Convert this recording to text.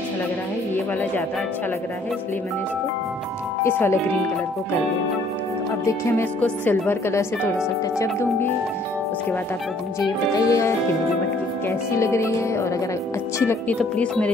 अच्छा लग रहा है, ये वाला ज़्यादा अच्छा लग रहा है, इसलिए मैंने इसको इस वाले ग्रीन कलर को कर दिया। तो अब देखिए मैं इसको सिल्वर कलर से थोड़ा सा टचअप दूंगी। उसके बाद आप लोग मुझे ये बताइएगा कि मेरी मटकी कैसी लग रही है, और अगर अच्छी लगती है तो प्लीज़ मेरे